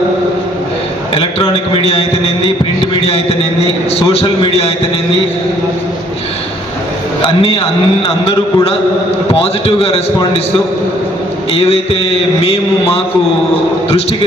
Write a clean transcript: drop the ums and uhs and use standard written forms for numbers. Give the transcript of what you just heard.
Electronic media అయితేనేంది, print media అయితేనేంది, social media అయితేనేంది, అందరూ కూడా పాజిటివ్గా రెస్పాండ్ ఇస్తూ ఏవైతే మేము మాకు దృష్టికి.